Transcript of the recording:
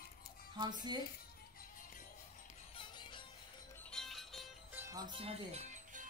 Hamsi. Hamsi hadi.